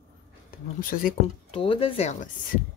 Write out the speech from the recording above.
Então, vamos fazer com todas elas.